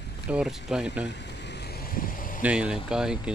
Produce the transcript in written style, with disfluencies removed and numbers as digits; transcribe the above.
Torstaina teille kaikille.